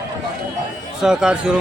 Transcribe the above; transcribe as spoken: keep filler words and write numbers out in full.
सहकार शिरोमणी.